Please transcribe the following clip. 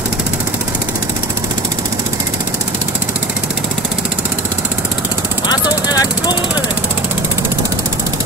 Masuk kan plung.